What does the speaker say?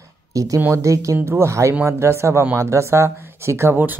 ইতিমধ্যেই কিন্তু হাই মাদ্রাসা বা মাদ্রাসা শিক্ষা বোর্ড।